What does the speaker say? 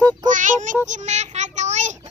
Ku aing mah cima katoy.